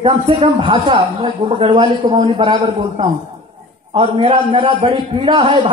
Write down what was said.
कम से कम भाषा, मैं गढ़वाली कुमाऊनी बराबर बोलता हूँ और मेरा बड़ी पीड़ा है।